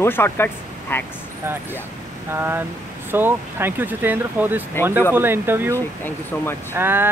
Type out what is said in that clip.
No shortcuts, hacks. Hacks. Yeah. And so thank you, Jitendra, for this wonderful interview. Thank you so much.